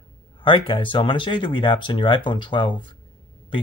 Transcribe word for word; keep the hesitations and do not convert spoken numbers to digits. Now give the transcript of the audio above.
Alright guys, so I'm going to show you delete apps on your iPhone twelve. But you